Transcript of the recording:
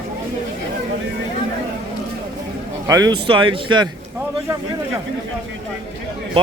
Halil Usta, hayırlı işler. Sağ ol hocam, buyur hocam.